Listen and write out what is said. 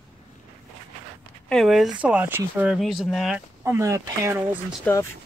Anyways, it's a lot cheaper. I'm using that on the panels and stuff.